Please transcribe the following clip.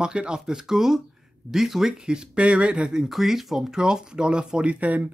Market after school. This week, his pay rate has increased from $12.40.